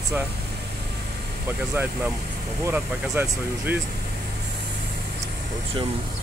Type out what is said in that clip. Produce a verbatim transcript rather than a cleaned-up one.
Показать нам город, показать свою жизнь. В общем,